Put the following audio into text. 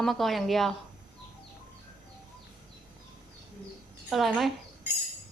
มะกออย่างเดียว อร่อยไหม?